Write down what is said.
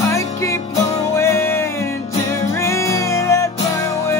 I keep on wintering at my